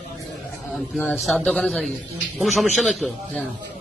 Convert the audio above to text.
আপনার সার দোকানে চাকরি। কোনো সমস্যা নাই তো? হ্যাঁ।